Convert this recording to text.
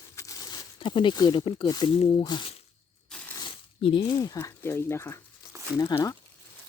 ถ้าเพิ่นได้เกิดเดี๋ยวเพิ่นเกิดเป็นหมู่ค่ะ นี่เด้ค่ะ เจออีกแล้วค่ะ นี่นะคะเนาะ